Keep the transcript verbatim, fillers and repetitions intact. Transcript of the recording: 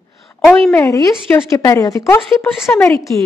Ο ημερήσιος και περιοδικός τύπος της Αμερικής.